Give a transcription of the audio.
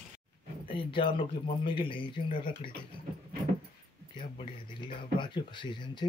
ये जानू की मम्मी की लई च रखड़ी, देखा क्या बढ़िया दिख लिया। अब राखी का सीजन च।